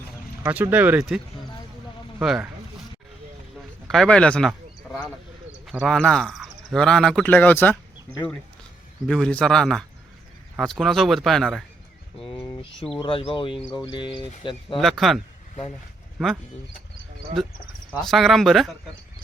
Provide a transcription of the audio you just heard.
Achyut driver आहे ती. होय. काय बायलाचं नाव? राणा. राणा. ह्यो राणा कुठल्या गावचा? बेवरी. बिहुरीचा राणा. आज कोणासोबत पाहणार आहे? शिवराज भाऊ इंगवले त्यांचा. लखन. नाही. मग संग्राम बरं.